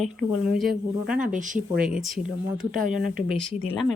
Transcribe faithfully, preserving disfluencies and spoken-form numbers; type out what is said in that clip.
একটু গোলমরিচের গুঁড়োটা না বেশি পড়ে গেছিলো, মধুটা ওই জন্য একটু বেশি দিলাম।